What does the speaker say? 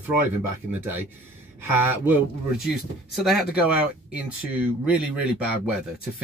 Thriving back in the day, were reduced. So they had to go out into really, really bad weather to